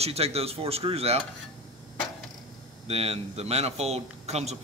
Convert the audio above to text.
You take those 4 screws out, then the manifold comes apart.